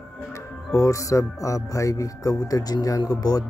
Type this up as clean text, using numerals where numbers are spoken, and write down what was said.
और सब आप भाई भी कबूतर जिनजान को बहुत।